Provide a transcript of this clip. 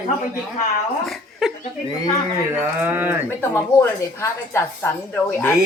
เข้าไปยิงเขา นี่เลย ไม่ต้องมาพูดเลยเดี๋ยวพระก็จัดสรรโดย ดี